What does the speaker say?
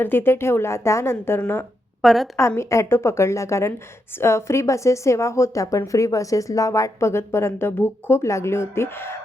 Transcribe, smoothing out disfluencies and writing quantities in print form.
तर तिथे ठेवला. त्यानंतरनं परत आम्ही ॲटो पकडला, कारण फ्री बसेस सेवा होत्या, पण फ्री बसेसला वाट बघतपर्यंत भूक खूप लागली होती.